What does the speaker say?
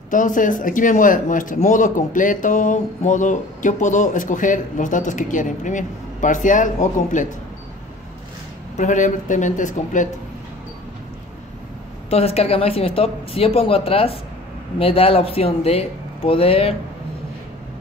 Entonces aquí me muestra modo completo, modo, yo puedo escoger los datos que quiero imprimir, parcial o completo. Preferiblemente es completo. Entonces carga máxima stop. Si yo pongo atrás, me da la opción de poder.